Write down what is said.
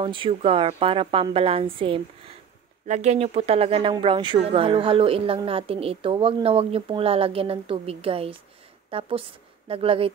Sugar para pambalanse. Lagyan nyo po talaga ng brown sugar. Halu-haluin lang natin ito. Wag na wag nyo pong lalagyan ng tubig, guys. Tapos, naglagay